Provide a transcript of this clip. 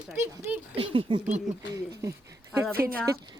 Pit, pit, pit, pit. Hala, venga.